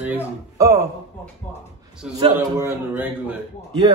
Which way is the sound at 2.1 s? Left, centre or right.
Centre.